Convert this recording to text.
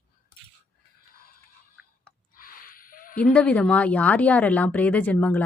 இந்த விதமாக யார் யாரெல்லாம் பிரேத ஜென்மங்களா